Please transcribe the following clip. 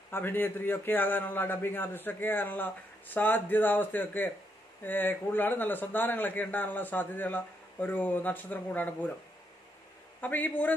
അഭിനേത്രിയൊക്കെ ആകാനുള്ള, ഡബ്ബിംഗ് ആർട്ടിസ്റ്റൊക്കെ ആകാനുള്ള സാധ്യതാവസ്ഥയൊക്കെ കൂടുതലാണ്. നല്ല സന്താനങ്ങളൊക്കെ ഉണ്ടാകാനുള്ള സാധ്യതയുള്ള ഒരു നക്ഷത്രം കൂടാണ് പൂരം. അപ്പോൾ ഈ പൂരം